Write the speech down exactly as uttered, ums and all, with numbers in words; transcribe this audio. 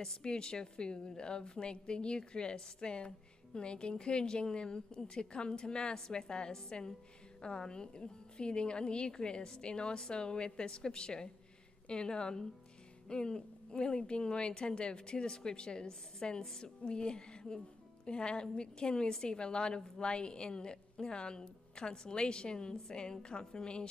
The spiritual food of like the Eucharist and like encouraging them to come to Mass with us and um, feeding on the Eucharist and also with the Scripture and, um, and really being more attentive to the Scriptures, since we, we can receive a lot of light and um, consolations and confirmation.